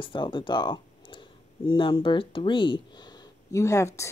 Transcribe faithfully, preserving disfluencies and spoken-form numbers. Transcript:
Sell the doll. Number three, you have